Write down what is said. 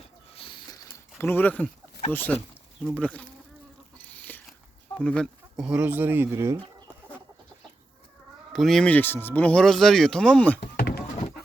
Bunu bırakın dostlarım. Bunu bırakın. Bunu ben horozlara yediriyorum. Bunu yemeyeceksiniz. Bunu horozlar yiyor, tamam mı?